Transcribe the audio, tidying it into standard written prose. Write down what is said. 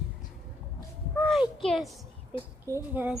I guess it's good.